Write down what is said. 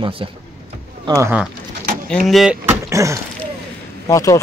Aha. İndi motor.